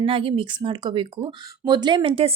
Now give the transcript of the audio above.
ಚೆನ್ನಾಗಿ ಮಿಕ್ಸ್ ಮಾಡ್ಕೋಬೇಕು. ಮೊದಲೇ ಮೆಂತ್ಯ.